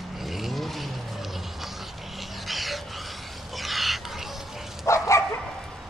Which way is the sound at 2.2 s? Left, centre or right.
Centre.